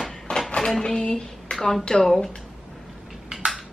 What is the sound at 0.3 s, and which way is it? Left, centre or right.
Dishes, left.